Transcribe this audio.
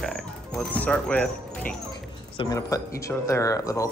Okay, let's start with pink. So I'm gonna put each of their little